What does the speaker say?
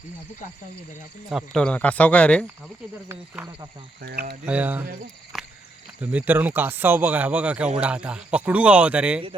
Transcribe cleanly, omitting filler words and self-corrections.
चापटवला ना. कासाव काय रे? हया. तर मित्रांनो, कासाव बघा, हा बघा केवढा. आता पकडू का होता रे.